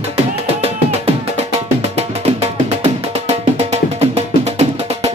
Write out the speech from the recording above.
(no speech)